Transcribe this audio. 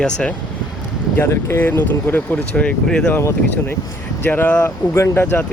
আছে যাদেরকে নতুন করে পরিচয় করিয়ে দেওয়ার মতো কিছু নেই। যারা উগান্ডা জাতীয়।